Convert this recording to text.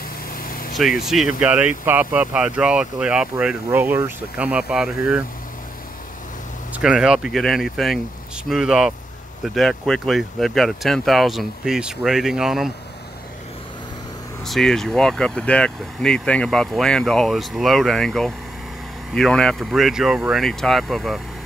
So you can see you've got 8 pop-up hydraulically operated rollers that come up out of here. It's going to help you get anything smooth off the deck quickly. They've got a 10,000 piece rating on them. See, as you walk up the deck, the neat thing about the Landoll is the load angle. You don't have to bridge over any type of a